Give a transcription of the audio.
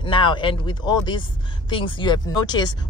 Now, and with all these things you have noticed.